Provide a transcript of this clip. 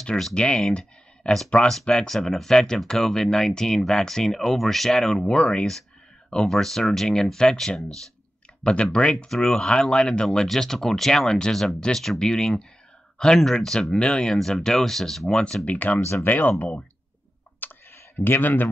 Gained as prospects of an effective COVID-19 vaccine overshadowed worries over surging infections. But the breakthrough highlighted the logistical challenges of distributing hundreds of millions of doses once it becomes available. Given the